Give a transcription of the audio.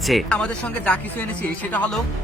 আমাদের সঙ্গে যা কিছু এনেছি সেটা হলো।